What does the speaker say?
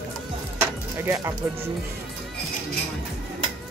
I get apple juice.